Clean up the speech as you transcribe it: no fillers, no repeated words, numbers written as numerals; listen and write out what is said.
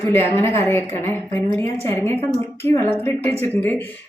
അങ്ങനെ കറി വെക്കണേ. അപ്പം അതിന് വേണ്ടി ഞാൻ ചിരങ്ങയൊക്കെ നുറുക്കി വെള്ളത്തിലിട്ട് വെച്ചിട്ടുണ്ട്.